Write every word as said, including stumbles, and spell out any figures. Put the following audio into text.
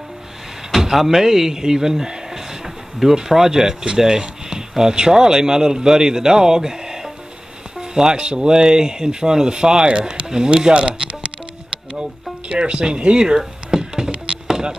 I may even do a project today. Uh, Charlie, my little buddy the dog, likes to lay in front of the fire, and we got a an old kerosene heater. Not